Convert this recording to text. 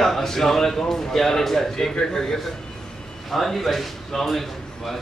अस्सलाम वालेकुम, क्या हाल है जी? ठीक है, खैरियत है। हाँ जी भाई, अस्सलाम वालेकुम।